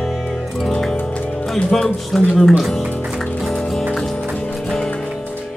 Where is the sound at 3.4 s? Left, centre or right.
Centre.